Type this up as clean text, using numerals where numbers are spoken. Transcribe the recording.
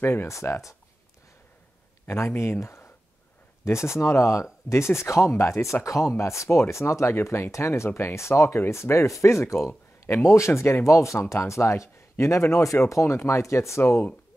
Experience that. And I mean, this is not a, this is combat. It's a combat sport. It's not like you're playing tennis or playing soccer. It's very physical. Emotions get involved sometimes. Like, you never know if your opponent might get so